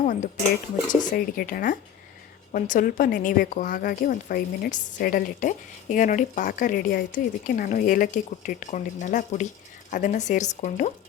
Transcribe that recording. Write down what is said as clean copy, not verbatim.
ಒಂದು ಪ್ಲೇಟ್ ಮುಚ್ಚಿ ಸೈಡ್ಗೆ ಇಡೋಣ. ಒಂದು ಸ್ವಲ್ಪ ನೆನಿಬೇಕು, ಹಾಗಾಗಿ ಒಂದು 5 ಮಿನಿಟ್ಸ್ ಸೈಡಲ್ಲಿಟ್ಟೆ. ಈಗ ನೋಡಿ, ಪಾಕ ರೆಡಿ ಆಯಿತು. ಇದಕ್ಕೆ ನಾನು ಏಲಕ್ಕಿ ಕುಟ್ಟಿಟ್ಕೊಂಡಿದ್ನಲ್ಲ ಪುಡಿ, ಅದನ್ನು ಸೇರಿಸ್ಕೊಂಡು.